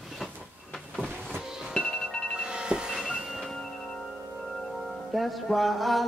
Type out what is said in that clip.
That's why I